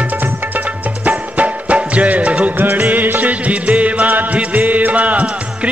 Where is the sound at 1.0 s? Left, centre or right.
Right.